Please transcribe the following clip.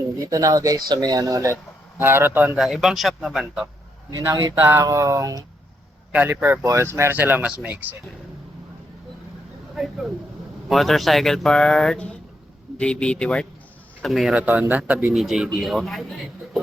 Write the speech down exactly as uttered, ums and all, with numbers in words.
Dito na ako guys sa may ano ulit, ah, Rotonda. Ibang shop naman to. May nakita akong caliper balls. Meron sila mas maiksi. Motorcycle parts, J B T Work sa may Rotonda, tabi ni J D O.